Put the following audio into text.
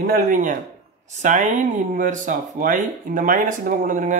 என்ன எழுதுவீங்க? Sine inverse of Y, இந்த மைனஸ் இந்த பக்கம் கொண்டு வந்துருங்க.